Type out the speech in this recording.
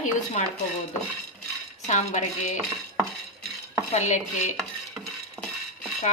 Use ಮಾಡ್ಕೋಬೋದು, ಸಾಂಬಾರಿಗೆ, ಪಲ್ಯಕ್ಕೆ.